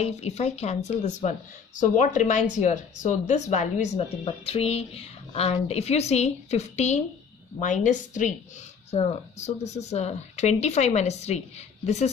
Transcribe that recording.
If I cancel this one, so what remains here? So this value is nothing but 3, and if you see 15 minus 3, so this is 25 minus 3, this is